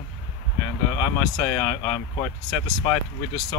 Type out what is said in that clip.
And I must say I'm quite satisfied with the saw.